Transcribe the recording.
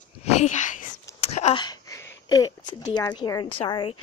Hey guys, it's Dion here, and sorry.